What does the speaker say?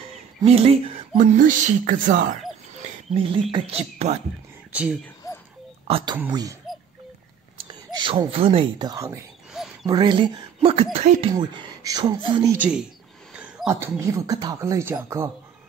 Mili manashi kazār, mili kachipat chi athumwui shongfana da hānga. Vareli makatheibingwui shongfana ji. Athum hiva kathā khala jiakha,